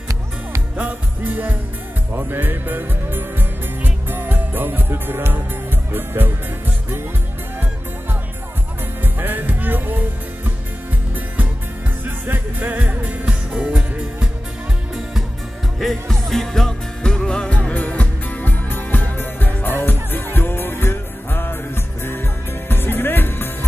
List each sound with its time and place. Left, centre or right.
0.7 s music: right
9.0 s music: right
12.0 s music: right; by 14.3 s centre
15.8 s music: centre; by 23.5 s left